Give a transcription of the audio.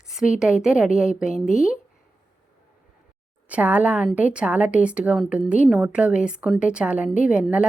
Sweet అయితే ready అయిపోయింది. చాలా అంటే చాలా టేస్ట్గా ఉంటుంది. నోట్లో వేసుకుంటే చాలండి, వెన్నలా.